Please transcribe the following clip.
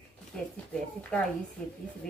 17 18 19 20 21